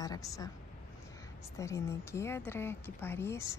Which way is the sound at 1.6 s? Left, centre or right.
Centre.